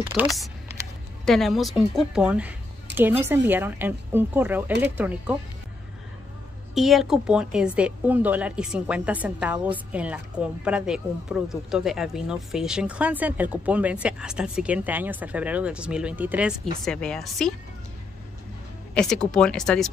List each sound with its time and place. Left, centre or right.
0.1 s a woman's voice: centre
6.7 s a woman's voice: centre
18.9 s a woman's voice: centre